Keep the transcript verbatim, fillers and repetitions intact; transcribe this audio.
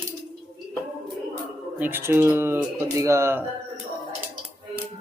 Next కొద్దిగా.